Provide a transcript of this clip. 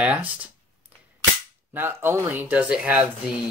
Not only does it have the